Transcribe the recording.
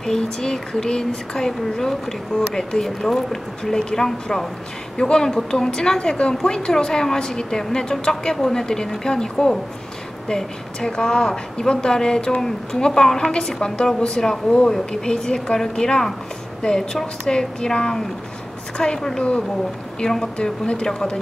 베이지, green, sky blue, 그리고 red, yellow, 그리고 black이랑 brown. 요거는 보통 진한 색은 포인트로 사용하시기 때문에 좀 적게 보내드리는 편이고, 네, 제가 이번 달에 좀 붕어빵을 한 개씩 만들어 보시라고 여기 베이지 색깔이랑 네, 초록색이랑 sky blue 뭐 이런 것들 보내드렸거든요.